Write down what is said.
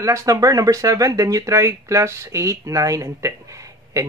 Last number, number 7, then you try class 8, 9, and 10. And